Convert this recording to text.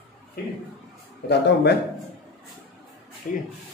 ठीक है, बताता हूँ मैं, ठीक है।